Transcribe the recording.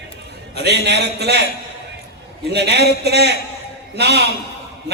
அதே நேரத்தில் இந்த நேரத்தில் நாம்.